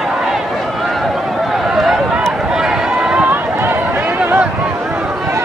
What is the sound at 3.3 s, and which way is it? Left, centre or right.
Run, right.